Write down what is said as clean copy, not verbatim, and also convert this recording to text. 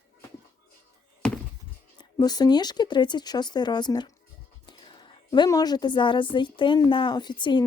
Босоніжки 36 розмір. Ви можете зараз зайти на офіційний